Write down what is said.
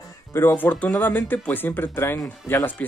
Pero afortunadamente pues siempre traen ya las piezas.